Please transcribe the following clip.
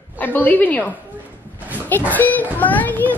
I believe in you. It's my.